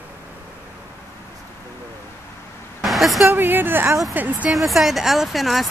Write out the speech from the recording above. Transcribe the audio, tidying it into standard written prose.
Let's go over here to the elephant and stand beside the elephant, Austin.